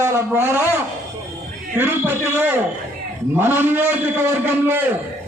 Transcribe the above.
ద్వారా తిరుపతిలో మన నియోజకవర్గంలో.